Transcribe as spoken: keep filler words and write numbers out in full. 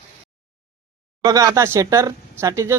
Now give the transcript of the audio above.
बघा, आता शटर साठी जो.